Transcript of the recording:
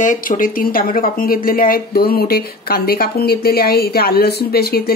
आहेत. छोटे 3 टोमॅटो कापून घेतलेले आहेत, 2 मोठे कांदे कापून घेतलेले आहेत. इथे आलं लसूण पेस्ट घेतलेली.